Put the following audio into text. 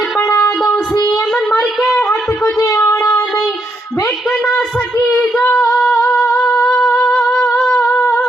بنا دؤں CM، مر کے ہتھ کجھ آؤنا نہیں۔ وک نہ سکی جو۔